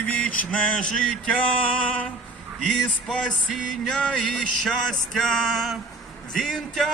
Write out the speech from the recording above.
Вічне життя, і спасіння, і щастя. Він.